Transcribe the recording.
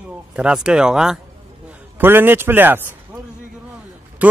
Kraska yo'q, ha? Puli nechi pul deyapsiz? 420 million.